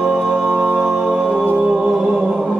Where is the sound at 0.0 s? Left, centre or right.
Centre.